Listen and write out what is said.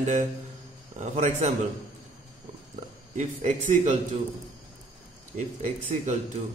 And for example, if x equal to